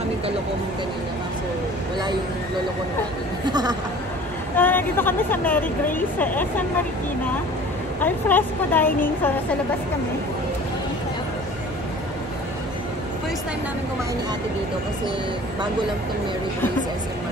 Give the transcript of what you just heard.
Kaming kalokohan kanina kaso wala yung lolokohan natin. So, nandito kami sa Mary Grace sa SM Marikina. Al fresco dining. So, nasa labas kami. First time namin kumain ni ate dito kasi bago lang itong Mary Grace SM.